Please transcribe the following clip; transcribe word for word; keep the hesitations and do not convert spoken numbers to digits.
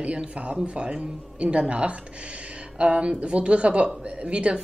Ihren Farben, vor allem in der Nacht, ähm, wodurch aber wieder